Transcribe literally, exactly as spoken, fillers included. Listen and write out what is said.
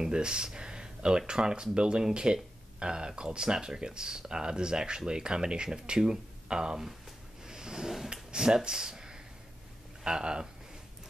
This electronics building kit uh, called SnapCircuits. Uh, this is actually a combination of two um, sets. Uh,